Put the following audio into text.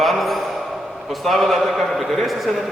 Поставила, та каже: "Бадьорися, сину.